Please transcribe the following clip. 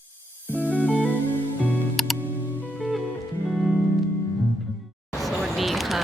สวัสดีค่ะ